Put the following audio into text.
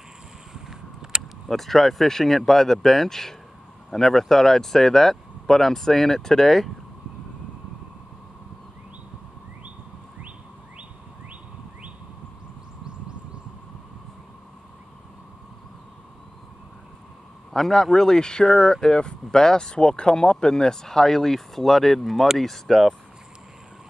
Let's try fishing it by the bench. I never thought I'd say that, but I'm saying it today. I'm not really sure if bass will come up in this highly flooded, muddy stuff.